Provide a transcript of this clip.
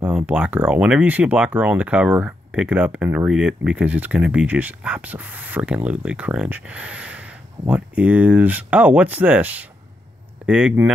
Black Girl. Whenever you see a black girl on the cover, pick it up and read it because it's going to be just absolutely cringe. What is... Oh, what's this?